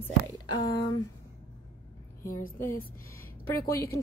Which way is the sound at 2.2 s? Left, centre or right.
Left.